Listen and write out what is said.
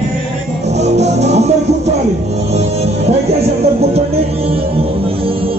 అందరు కూర్చోవాలి, దయచేసి అందరు కూర్చోండి.